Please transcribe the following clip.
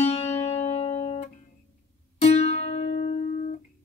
(no speech)